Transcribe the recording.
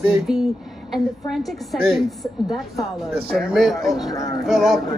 V and the frantic seconds that followed. The cement fell off the